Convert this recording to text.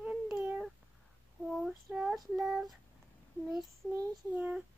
And dear, Rosa's love, miss me here.